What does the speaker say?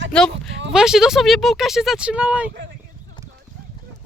No właśnie dosłownie bułka się zatrzymała.